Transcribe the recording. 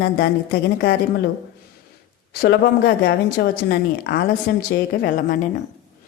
దానికి తగిన కార్యములు సులభంగా గావించవచ్చునని ఆలస్యం చేయక వెళ్ళమనెను.